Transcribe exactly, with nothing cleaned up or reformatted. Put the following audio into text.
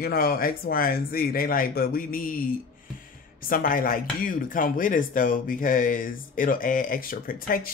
You know, X, Y, and Z. They like, but we need somebody like you to come with us though, because it'll add extra protection.